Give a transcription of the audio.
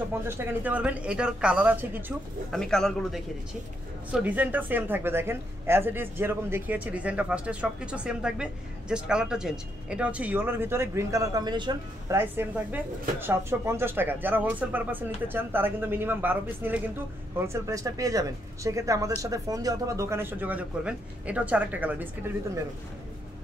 50 টাকা নিতে পারবেন। এটার কালার আছে কিছু, আমি কালারগুলো দেখিয়ে দিচ্ছি। সো ডিজাইনটা সেম থাকবে, দেখেন as it is যেরকম দেখিয়েছি ডিজাইনটা ফার্স্টে সব কিছু সেম থাকবে, জাস্ট কালারটা চেঞ্জ। এটা হচ্ছে ইয়েলোর ভিতরে green colour combination, price same থাকবে 750 টাকা। যারা হোলসেল পারপাসে নিতে চান তারা কিন্তু মিনিমাম 12 পিস নিলে কিন্তু হোলসেল প্রাইসটা পেয়ে যাবেন। সেক্ষেত্রে আমাদের সাথে ফোন দিয়ে অথবা দোকানে এসে যোগাযোগ করবেন। এটা হচ্ছে আরেকটা কালার, বিস্কিটের ভিতর মেরুন।